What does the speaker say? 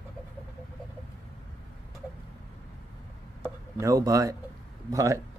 No but.